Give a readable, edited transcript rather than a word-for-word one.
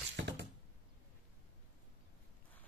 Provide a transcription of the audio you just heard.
(no speech)